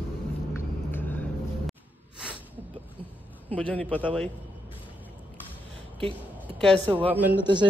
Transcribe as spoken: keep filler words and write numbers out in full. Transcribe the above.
मुझे नहीं पता भाई कि कैसे हुआ, मैंने तो इसे।